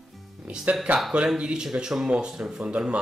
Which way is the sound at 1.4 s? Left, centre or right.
Centre.